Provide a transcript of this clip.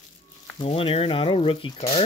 Nolan Arenado rookie card.